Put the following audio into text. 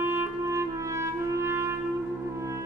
(no speech)